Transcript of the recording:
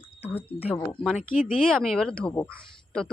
ধোবো, মানে কি দিয়ে আমি এবার ধোবো। তো।